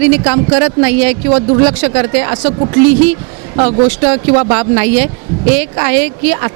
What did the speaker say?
काम करत नाही आहे किंवा दुर्लक्ष करते असं कुठलीही गोष्ट किंवा बाब नाही आहे. एक आहे की.